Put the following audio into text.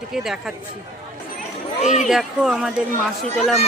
থেকে দেখাচ্ছি। এই দেখো আমাদের মা শীতলা।